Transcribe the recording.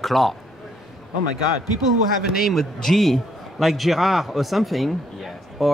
Claw. Oh my God. People who have a name with G, like Gerard or something. Yes.